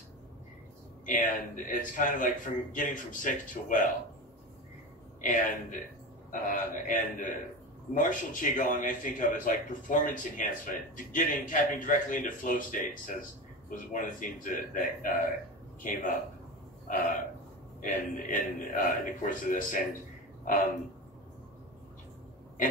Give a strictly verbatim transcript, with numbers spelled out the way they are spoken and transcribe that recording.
And it's kind of like from getting from sick to well. And, uh, and uh, martial Qigong, I think of as like performance enhancement, getting tapping directly into flow states, as was one of the themes that, that uh, came up uh, in in uh, in the course of this. And um, and.